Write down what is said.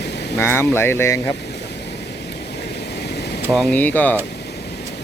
น้ำไหลแรงครับ คลองนี้ก็